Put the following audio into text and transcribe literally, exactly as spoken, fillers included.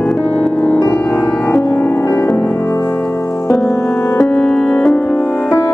(no speech)